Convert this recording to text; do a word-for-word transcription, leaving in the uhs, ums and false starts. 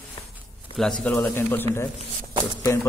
Classical वाला ten percent है तो टेन।